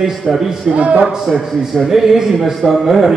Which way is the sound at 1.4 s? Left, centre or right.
Centre.